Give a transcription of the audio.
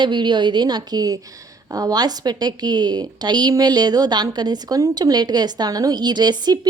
Video ఇది. నాకు voice పెట్టేకి టైమే లేదు, దానికనేసి కొంచెం లేట్గా ఇస్తాను. ఈ రెసిపీ.